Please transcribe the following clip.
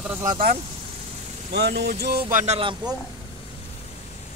Selatan menuju Bandar Lampung.